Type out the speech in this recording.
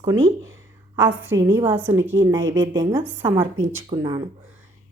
ఆ శ్రీనివాసునికి నైవేద్యంగా సమర్పించుకున్నాను.